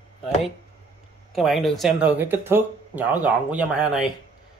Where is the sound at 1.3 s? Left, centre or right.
Centre.